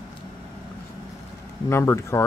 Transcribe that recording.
Numbered card.